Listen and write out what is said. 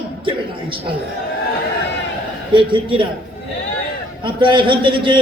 দেবে না ইনশাআল্লাহ। কে ঠিক কিনা? আপনারা এখান থেকে যে।